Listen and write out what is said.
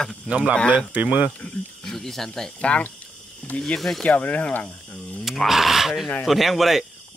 ยอมรับเลย ฝีมือ สูตรอีสานใต้ ช้าง หยิบใส่แก้วไปเลยข้างหลัง ใส่หน่อย ส่วนแห้งบ่ได้